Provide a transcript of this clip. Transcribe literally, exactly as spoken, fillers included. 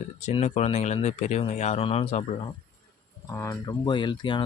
சின்ன குழந்தைங்கலேருந்து பெரியவங்க யார் வேணாலும் சாப்பிட்லாம். ரொம்ப ஹெல்த்தியான.